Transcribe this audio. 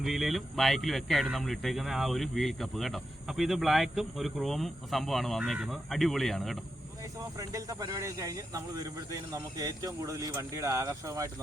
വീലിലും ബൈക്കിലും ഒക്കെ ആയിട്ട് നമ്മൾ ഇട്ടേക്കുന്ന ആ ഒരു വീൽ കപ്പ് കേട്ടോ. അപ്പോൾ ഇത് ബ്ലാക്കും ഒരു ക്രോമും സംഭവമാണ് വന്നേക്കുന്നത്. അടിപൊളിയാണ് കേട്ടോ. ഫ്രണ്ടിലത്തെ പരിപാടിയൊക്കെ കഴിഞ്ഞ് നമ്മൾ വരുമ്പോഴത്തേനും നമുക്ക് ഏറ്റവും കൂടുതൽ ഈ വണ്ടിയുടെ ആകർഷകമായിട്ട്.